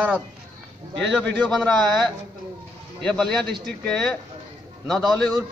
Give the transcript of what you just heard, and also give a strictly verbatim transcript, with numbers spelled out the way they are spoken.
भारत। ये जो वीडियो बन रहा है ये बलिया डिस्ट्रिक्ट के नदौली उर्फ।